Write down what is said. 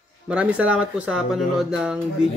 Maraming salamat po sa panonood ng video.